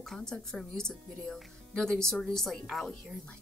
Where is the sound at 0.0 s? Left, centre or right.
Centre.